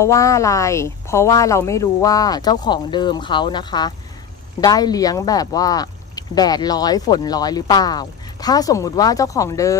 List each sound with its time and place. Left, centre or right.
0.0 s speech: centre